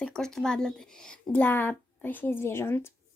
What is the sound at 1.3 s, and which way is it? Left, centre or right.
Speech, left.